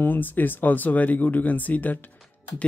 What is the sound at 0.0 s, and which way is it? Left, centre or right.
Speech, left.